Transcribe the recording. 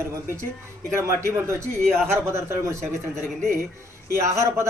పంపించి ఇక్కడ మా టీం అంతా వచ్చి ఈ ఆహార పదార్థాలు మనం సేకరించడం జరిగింది. ఈ ఆహార పదార్థాలు.